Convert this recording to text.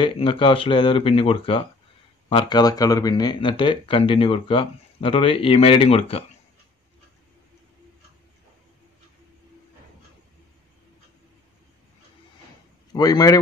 നിങ്ങൾക്ക് ആവശ്യമുള്ള ഏതൊരു പിന്ന് കൊടുക്കുക, മറക്കാതൊക്കെയുള്ളൊരു പിന്ന്. എന്നിട്ട് കണ്ടിന്യൂ കൊടുക്കുക. എന്നിട്ടൊരു ഇമെയിൽ ഐഡിയും കൊടുക്കുക. അപ്പോൾ ഇമെയിൽ.